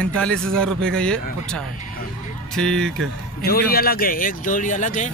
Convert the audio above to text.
45,000 रुपये का ये पुट्ठा है। ठीक है। जोड़ी अलग है, एक जोड़ी अलग है।